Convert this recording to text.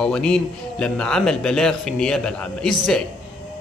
القوانين لما عمل بلاغ في النيابة العامة. إزاي؟